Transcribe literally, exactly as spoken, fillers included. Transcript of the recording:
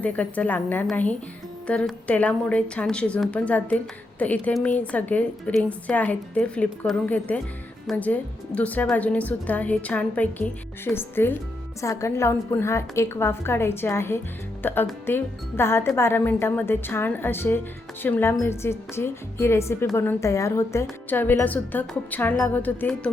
कच्चं लागणार नाही, तर तेलामुळे छान शिजून पण जातील. तर इथे मी सगळे रिंग्स जे आहेत ते फ्लिप करून घेते, म्हणजे दुसऱ्या बाजूने सुद्धा हे छानपैकी शिजतील. झाकण लावून पुन्हा एक वाफ काढायची आहे. तर अगदी दहा ते बारा मिनटामध्ये छान असे शिमला मिरचीची ही रेसिपी बनवून तयार होते. चवीला सुद्धा खूप छान लागत होती.